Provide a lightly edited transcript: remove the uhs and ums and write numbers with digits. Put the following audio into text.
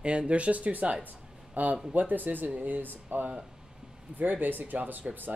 And there's just two sites. What this is, is a very basic JavaScript site.